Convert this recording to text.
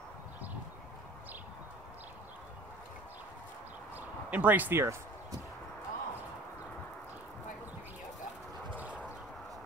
Embrace the earth. Oh. Michael's doing yoga.